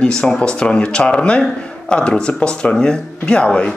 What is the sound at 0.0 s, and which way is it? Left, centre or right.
Speech, centre.